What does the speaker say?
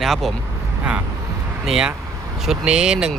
นะครับผม เนี่ยชุดนี้